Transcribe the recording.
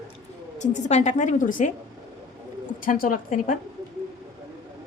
चिंचेचं पाणी टाकणार आहे मी थोडेसे, खूप छान चव लागते त्यांनी पण.